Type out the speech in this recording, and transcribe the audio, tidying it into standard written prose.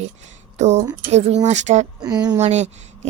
তো এই রুই মাছটা মানে।